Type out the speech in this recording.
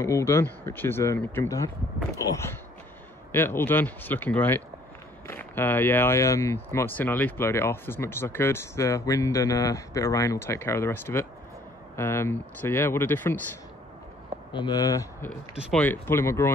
All done, which is, let me jump down. Oh. Yeah, all done. It's looking great. Yeah, I might have seen I leaf blowed it off as much as I could. The wind and a bit of rain will take care of the rest of it. So yeah, what a difference. I'm despite pulling my groin.